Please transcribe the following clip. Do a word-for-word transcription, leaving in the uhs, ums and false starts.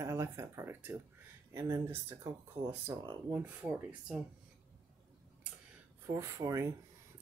I like that product too. And then just a Coca-Cola, so one forty. So four forty.